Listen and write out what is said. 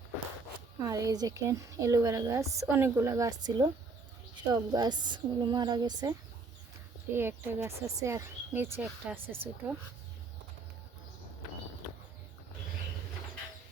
আর এই যেখানে এলোভেরা গাছ, অনেকগুলো গাছ ছিল, সব গাছগুলো মারা গেছে। এই একটা গাছ আছে আর নিচে একটা আছে ছোটো।